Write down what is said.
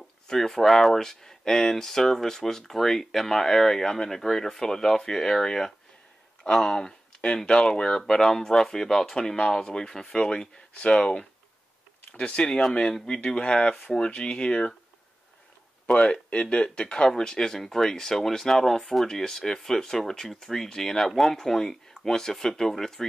3 or 4 hours, and service was great in my area. I'm in the greater Philadelphia area, in Delaware, but I'm roughly about 20 miles away from Philly. So the city I'm in, we do have 4G here, but the coverage isn't great. So when it's not on 4G, it flips over to 3G. And at one point, once it flipped over to